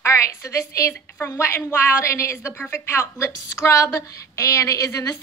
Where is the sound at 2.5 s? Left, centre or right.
Left.